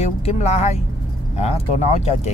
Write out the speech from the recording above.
Kiếm like. Đó, tôi nói cho chị.